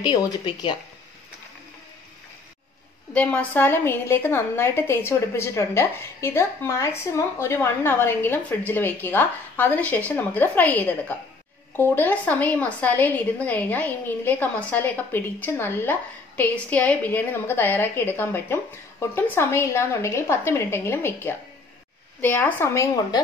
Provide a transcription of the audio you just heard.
യോജിപ്പിക്കുക. ഇതേ മസാല മീനിലേക്ക് നന്നായിട്ട് തേച്ച് പിടിപ്പിച്ചിട്ടുണ്ട്. ഇത് മാക്സിമം ഒരു 1 അവറെങ്കിലും ഫ്രിഡ്ജിൽ വെക്കുക. അതിനുശേഷം നമുക്കിത് ഫ്രൈ ചെയ്തെടുക്കാം. കൂടുതൽ സമയം ഈ മസാലയിൽ ഇരുന്ന് കഴിഞ്ഞാൽ ഈ മീനിലേക്ക് ആ മസാലയൊക്കെ പിടിച്ച് നല്ല ടേസ്റ്റിയായ ബിരിയാണി നമുക്ക് തയ്യാറാക്കി എടുക്കാൻ പറ്റും. ഒട്ടും സമയമില്ല എന്നുണ്ടെങ്കിൽ 10 മിനിറ്റെങ്കിലും വെക്കുക. ഇതേ ആ സമയം കൊണ്ട്